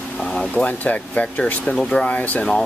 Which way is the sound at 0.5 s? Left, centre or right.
Left.